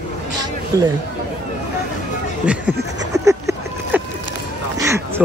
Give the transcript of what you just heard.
അല്ലേ?